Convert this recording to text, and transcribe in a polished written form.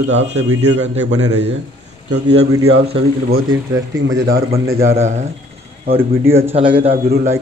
तो आप सब वीडियो के अंत तक बने रहिए, क्योंकि यह वीडियो आप सभी के लिए बहुत ही इंटरेस्टिंग मज़ेदार बनने जा रहा है। और वीडियो अच्छा लगे तो आप जरूर लाइक।